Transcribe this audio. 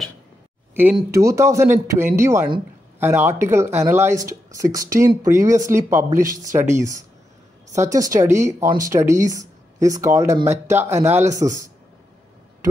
In 2021, an article analyzed 16 previously published studies. Such a study on studies is called a meta-analysis.